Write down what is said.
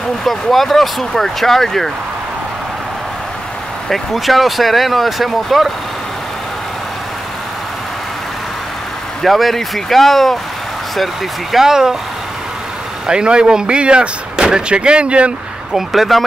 1.4 Supercharger. Escucha lo sereno de ese motor. Ya verificado, certificado. Ahí no hay bombillas de check engine. Completamente.